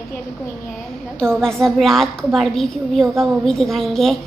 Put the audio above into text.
अभी कोई नहीं आया मतलब। तो बस अब रात को बारबेक्यू भी होगा, वो भी दिखाएंगे।